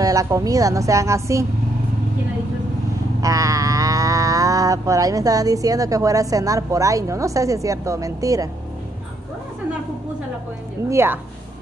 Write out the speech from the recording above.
De la comida, no sean así. ¿Quién ha dicho eso? Ah, por ahí me estaban diciendo que fuera a cenar por ahí. No sé si es cierto o mentira. Ah, pueden cenar pupusa, la pueden llevar. Ya.